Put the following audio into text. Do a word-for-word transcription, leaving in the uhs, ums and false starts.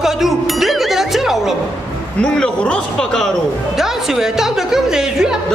کدو دې کې درته څه راوړم؟ مونږ له خو رزق پکارو. دا څه وایې؟ تاسو د کوم ځای زویه؟